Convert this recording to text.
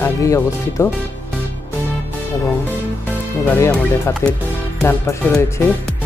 আগেই অবস্থিত। এবং এবারে আমাদের হাতের ডান পাশে রয়েছে।